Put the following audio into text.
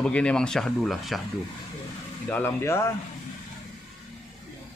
Begini memang syahdu lah, syahdu. Di dalam dia.